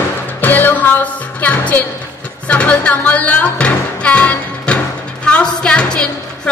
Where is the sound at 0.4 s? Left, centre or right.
Left.